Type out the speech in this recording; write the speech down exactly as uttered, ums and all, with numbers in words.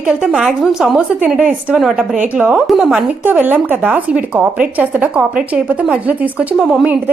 వెళ్తే మాక్సిమం సమోసా తినడం ఇష్టం అనమాట బ్రేక్ లో. మా మన్విక్ తో వెళ్ళాం కదా, అసలు వీడు కోఆపరేట్ చేస్తాడా, కోఆపరేట్ చేయకపోతే మధ్యలో తీసుకొచ్చి మా మమ్మీ ఇంటి.